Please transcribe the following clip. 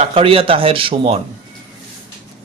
Zakaria Taher Suman.